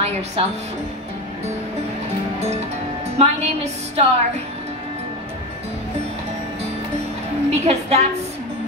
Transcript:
Yourself. My name is Star. Because that's